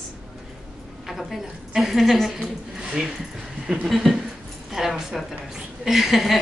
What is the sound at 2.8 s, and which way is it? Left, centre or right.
Speech, centre.